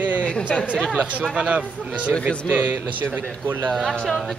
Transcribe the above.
קצת צריך לחשוב עליו, לשבת כל.